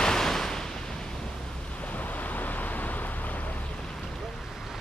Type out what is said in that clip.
(no speech)